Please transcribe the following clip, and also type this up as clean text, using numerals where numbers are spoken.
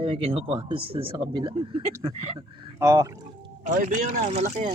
May kinukuha sa kabila. Oo. Okay, biyo na. Malaki yan.